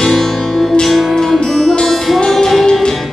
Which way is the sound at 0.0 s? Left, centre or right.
Centre.